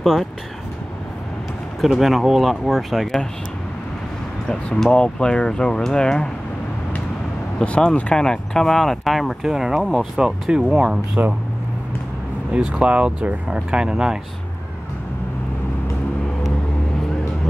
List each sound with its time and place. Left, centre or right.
0.0 s speech: centre
1.8 s speech: centre
4.5 s speech: centre
7.5 s speech: centre
11.2 s speech: right
12.5 s speech: centre